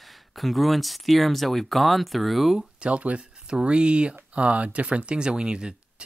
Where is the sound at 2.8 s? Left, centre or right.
Right.